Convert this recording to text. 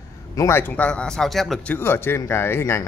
Lúc này chúng ta đã sao chép được chữ ở trên cái hình ảnh.